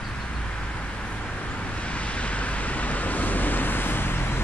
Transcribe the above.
(no speech)